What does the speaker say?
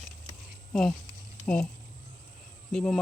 Oh. Di mo.